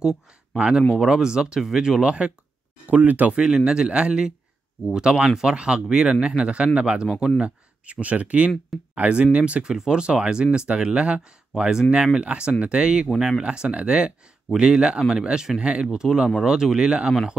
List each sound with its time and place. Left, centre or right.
0.6 s speech: centre
3.3 s speech: centre